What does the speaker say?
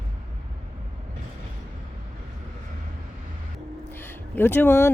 요즘은